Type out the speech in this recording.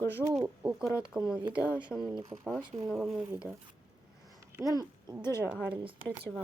Покажу у короткому відео, що мені попалося в минулому відео. Нам дуже гарно спрацювало.